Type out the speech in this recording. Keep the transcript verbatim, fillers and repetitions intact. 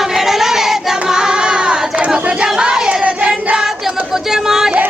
మెడల వేద్దామా, జమకు జమ ఎర్ర జెండా, జమకు జమ.